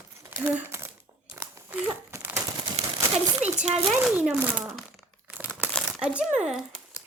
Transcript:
Hadi siz de içeriden yiyin ama. Acı mı?